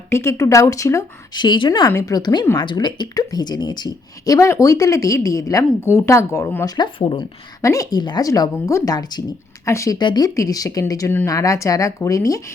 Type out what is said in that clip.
ঠিক একটু ডাউট ছিল, সেই জন্য আমি প্রথমেই মাছগুলো একটু ভেজে নিয়েছি। এবার ওই তেলেতেই দিয়ে দিলাম গোটা গরম মশলা ফোড়ন, মানে এলাচ, লবঙ্গ, দারচিনি, আর সেটা দিয়ে 30 সেকেন্ডের জন্য নাড়াচাড়া করে নিয়ে।